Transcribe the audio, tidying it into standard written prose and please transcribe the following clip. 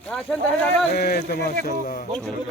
এই তো মাশাআল্লাহ। চমৎকার।